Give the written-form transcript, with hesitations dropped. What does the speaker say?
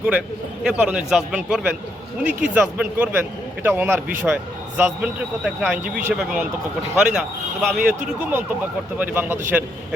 করে এরপর উনি জাজমেন্ট করবেন। উনি কি জাজমেন্ট করবেন এটা ওনার বিষয়। জাজমেন্টের কথা একটা আইনজীবী হিসেবে আমি মন্তব্য করতে পারি না, তবে আমি এতটুকু মন্তব্য করতে পারি, বাংলাদেশের।